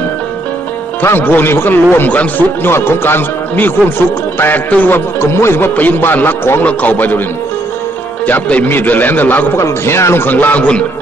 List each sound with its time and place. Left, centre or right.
1.0 s a man's voice: left
8.3 s a man's voice: left
9.6 s a man's voice: left; by 10.9 s centre